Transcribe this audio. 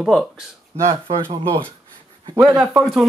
Box? No, Photon Lord. Where that Photon